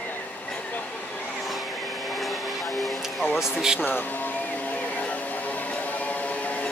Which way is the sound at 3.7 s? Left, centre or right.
Left.